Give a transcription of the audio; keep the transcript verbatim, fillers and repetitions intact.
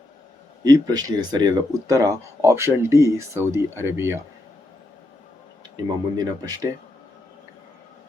ಈ ಪ್ರಶ್ನೆಗೆ ಸರಿಯಾದ ಉತ್ತರ ಆಪ್ಷನ್ ಡಿ ಸೌದಿ ಅರೇಬಿಯಾ. ನಿಮ್ಮ ಮುಂದಿನ ಪ್ರಶ್ನೆ.